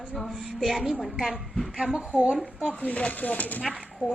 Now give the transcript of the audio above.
แต่อันนี้เหมือนกันคำว่าโค้นก็คือรวมตัวเป็นมัดโค้น